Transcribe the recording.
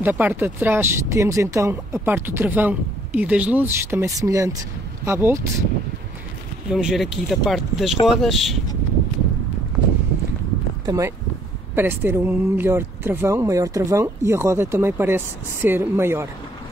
Da parte de trás temos então a parte do travão e das luzes, também semelhante à Bolt. Vamos ver aqui da parte das rodas. Também parece ter um melhor travão, um maior travão, e a roda também parece ser maior.